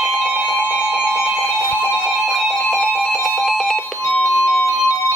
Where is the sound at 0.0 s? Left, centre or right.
Centre.